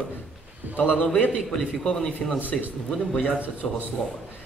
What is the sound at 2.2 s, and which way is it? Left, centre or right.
Speech, left.